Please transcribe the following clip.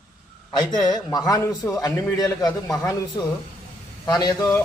అయితే మహా న్యూస్ అన్ని మీడియాలు కాదు, మహా న్యూస్ తాను ఏదో